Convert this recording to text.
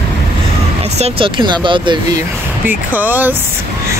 I stopped talking about the view because